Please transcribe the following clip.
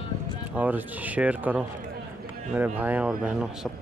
और शेयर करो मेरे भाई और बहनों सब।